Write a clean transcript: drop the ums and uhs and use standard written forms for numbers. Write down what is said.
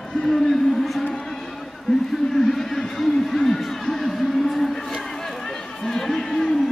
Salomé Bourgeois, nous sommes déjà aperçus ici.